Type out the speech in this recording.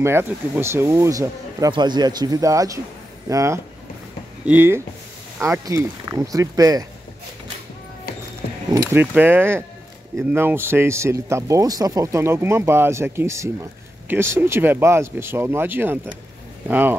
Metro que você usa para fazer atividade, né? E aqui um tripé. Um tripé, e não sei se ele tá bom ou se tá faltando alguma base aqui em cima. Porque se não tiver base, pessoal, não adianta. Não,